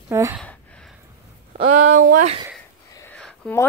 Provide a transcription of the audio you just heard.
What?